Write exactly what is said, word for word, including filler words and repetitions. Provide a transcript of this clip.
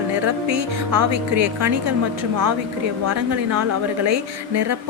நிரப்பி, ஆவிக்குரிய கனிகள் மற்றும் ஆவிக்குரிய வரங்களினால் அவர்களை நிரப்ப.